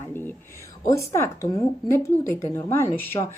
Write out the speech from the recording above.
Ось так, тому не плутайте нормально, що.